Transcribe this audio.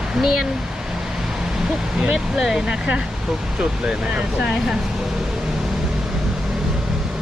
เนียน ทุกเม็ดเลยนะคะ ทุกจุดเลยนะครับผม ใช่ค่ะ